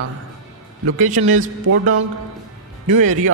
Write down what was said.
Location is Podang, new area